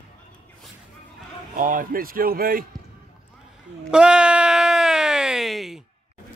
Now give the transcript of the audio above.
Oh, it's Mitch Gilby. Hey!